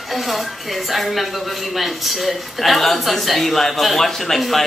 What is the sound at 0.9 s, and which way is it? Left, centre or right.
Speech, centre.